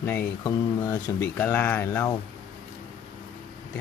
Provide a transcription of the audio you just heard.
Này không chuẩn bị cala để lau.